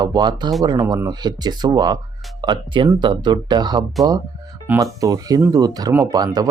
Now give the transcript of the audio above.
ವಾತಾವರಣವನ್ನು ಹೆಚ್ಚಿಸುವ ಅತ್ಯಂತ ದೊಡ್ಡ ಹಬ್ಬ ಮತ್ತು ಹಿಂದೂ ಧರ್ಮ ಬಾಂಧವರ.